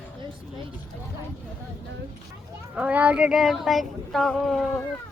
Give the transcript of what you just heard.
เราจะเดินไปตรง